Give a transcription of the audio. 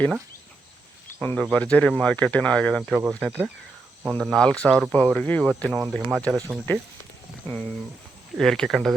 ಒಂದು ಭರ್ಜರಿ ಮಾರ್ಕೆಟಿನ ಆಗಿದೆ ಅಂತ ಹೇಳ್ಬೋದು ಸ್ನೇಹಿತರೆ. ಒಂದು 4000 ರೂಪಾಯಿ ಅವರಿಗೆ ಇವತ್ತಿನ ಒಂದು ಹಿಮಾಚಲ ಶುಂಠಿ ಏರಿಕೆ ಕಂಡದೆ.